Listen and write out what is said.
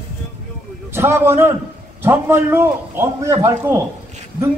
차관은 정말로 업무에 밝고.